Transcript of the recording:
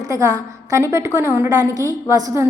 జాగ్రత్తగా కనిపెట్టుకొని ఉండడానికి వసుధ.